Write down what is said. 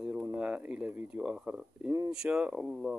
انتظرونا إلى فيديو آخر إن شاء الله.